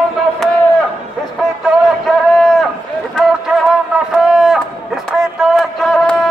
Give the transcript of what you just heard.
En enfer, esprit dans la galère, et Blanquer en enfer, esprit dans la galère.